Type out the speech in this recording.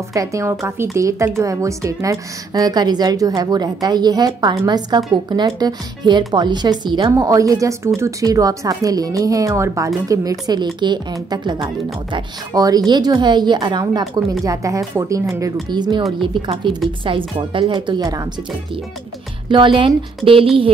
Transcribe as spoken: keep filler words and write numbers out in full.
रहते हैं और काफ़ी देर तक जो है वो स्ट्रेटनर का रिजल्ट जो है वो रहता है। ये है पार्मर्स का कोकोनट हेयर पॉलिशर सीरम और ये just two to three drops आपने लेने हैं और बालों के मिड से लेके एंड तक लगा लेना होता है। और ये जो है ये अराउंड आपको मिल जाता है fourteen hundred rupees में और ये भी काफ़ी big size bottle है तो ये आराम से चलती है। लॉलेन डेली।